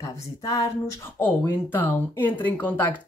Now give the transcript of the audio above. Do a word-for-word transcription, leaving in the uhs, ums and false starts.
cá visitar-nos, ou então entre em contacto.